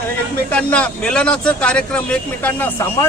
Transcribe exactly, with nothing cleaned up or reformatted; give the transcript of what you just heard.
एकमेकांना मेलनाचं कार्यक्रम, एकमेकांना सांभाळ.